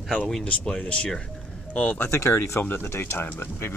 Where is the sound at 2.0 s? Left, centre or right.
Left.